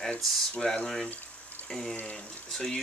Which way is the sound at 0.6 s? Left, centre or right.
Centre.